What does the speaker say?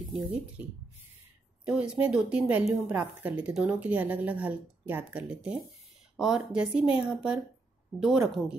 कितनी होगी? 3। तो इसमें 2-3 वैल्यू हम प्राप्त कर लेते हैं, दोनों के लिए अलग अलग हल ज्ञात कर लेते हैं। और जैसे ही मैं यहाँ पर 2 रखूँगी।